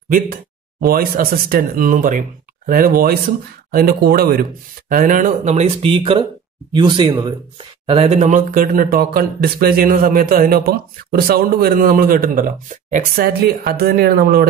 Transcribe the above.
വിത്ത് voice assistant എന്നും പറയും. അതായത് വോയിസും അതിന്റെ കൂടെ വരും. അതിനാണ് നമ്മൾ ഈ സ്പീക്കർ യൂസ് ചെയ്യുന്നത്. അതായത് നമ്മൾ കേട്ടിട്ടുണ്ട്, ടോക്കൺ ഡിസ്പ്ലേ ചെയ്യുന്ന സമയത്ത് അതിനൊപ്പം ഒരു സൗണ്ട് വരുന്നത് നമ്മൾ കേട്ടിട്ടുണ്ടല്ലോ. എക്സാക്ട്ലി അത് തന്നെയാണ് നമ്മളിവിടെ.